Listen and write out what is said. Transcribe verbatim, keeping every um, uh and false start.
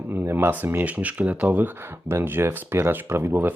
masy mięśni szkieletowych, będzie wspierać prawidłowe